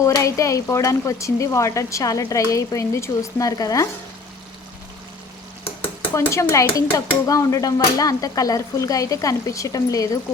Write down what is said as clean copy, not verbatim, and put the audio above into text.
కూర అయితే అయిపోవడానికి వచ్చింది. వాటర్ చాలా డ్రై అయిపోయింది, చూస్తున్నారు కదా. కొంచెం లైటింగ్ తక్కువగా ఉండడం వల్ల అంత కలర్ఫుల్గా అయితే కనిపించటం లేదు.